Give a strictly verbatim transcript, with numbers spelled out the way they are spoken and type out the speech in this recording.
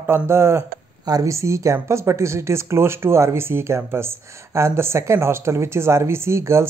On the R V C E campus, but it is close to R V C E campus. And the second hostel, which is R V C E Girls.